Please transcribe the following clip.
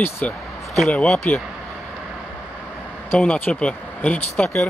Miejsce, w które łapie tą naczepę Reachstacker.